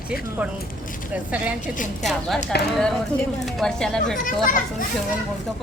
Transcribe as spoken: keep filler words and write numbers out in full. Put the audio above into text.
पण सगळ्यांचे तुमचे आभार, कारण दरवर्षी वर्षाला भेटतो, हसून खेळून बोलतो.